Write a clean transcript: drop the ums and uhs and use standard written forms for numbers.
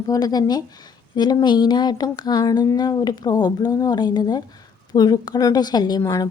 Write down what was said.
അതുപോലെ തന്നെ ഇതിൽ മെയിനായിട്ടും കാണുന്ന ഒരു പ്രോബ്ലം എന്ന് പറയുന്നത് പുഴുക്കളുടെ ശല്യമാണ്.